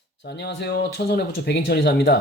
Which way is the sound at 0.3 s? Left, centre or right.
Left.